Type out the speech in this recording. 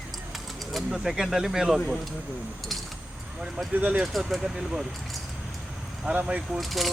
ಒಂದು ಸೆಕೆಂಡಲ್ಲಿ ಮೇಲೆ ಹೋಗ್ಬೋದು. ನೋಡಿ, ಮಧ್ಯದಲ್ಲಿ ಎಷ್ಟೊತ್ತು ಬೇಕಾದ್ರೆ ನಿಲ್ಬೋದು, ಆರಾಮಾಗಿ ಕೂತ್ಕೊಳ್ಳುವ.